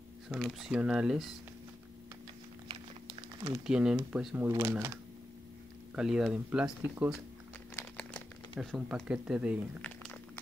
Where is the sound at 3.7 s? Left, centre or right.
Centre.